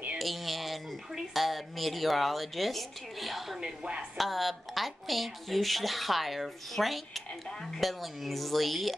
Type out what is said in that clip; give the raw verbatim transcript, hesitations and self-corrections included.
and a meteorologist. Uh, I think you should hire Frank Billingsley.